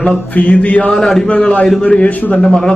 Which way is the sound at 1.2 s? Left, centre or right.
Left.